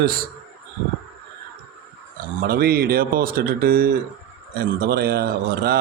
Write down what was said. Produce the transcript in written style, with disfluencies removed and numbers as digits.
നമ്മുടെ video post ഇട്ടിട്ട് എന്താ പറയുക,